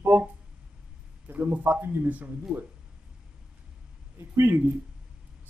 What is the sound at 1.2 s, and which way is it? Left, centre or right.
Speech, right.